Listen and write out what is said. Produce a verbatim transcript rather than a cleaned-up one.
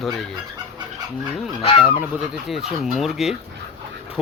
ধরে গিয়েছে। হুম, তার মানে বোঝাতে চেয়েছি মুরগির।